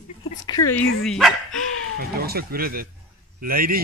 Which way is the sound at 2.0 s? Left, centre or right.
Right.